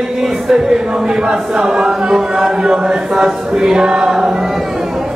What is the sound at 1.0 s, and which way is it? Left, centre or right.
Chant, centre.